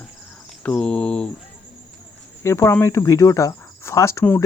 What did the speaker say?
তো এরপর আমি একটু ভিডিওটা ফাস্ট মোডে।